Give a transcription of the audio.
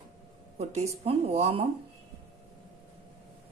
1 teaspoon ஓமம்.